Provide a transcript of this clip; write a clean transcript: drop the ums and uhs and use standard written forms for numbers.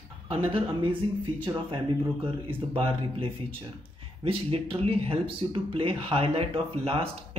Another amazing feature of AmiBroker is the bar replay feature, which literally helps you to play highlight of last